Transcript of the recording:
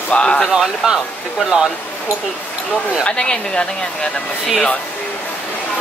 มันจะร้อนหรือเปล่านึกว่าร้อนพวกลวกเหงื่อ อันนั้นไงเนื้อนั่นไงเนื้อนะมัน ชีส ร้อน